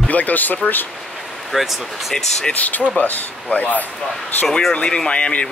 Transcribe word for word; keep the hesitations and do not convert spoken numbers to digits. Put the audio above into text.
You like those slippers? Great slippers. It's, it's tour bus life. So we are leaving Miami.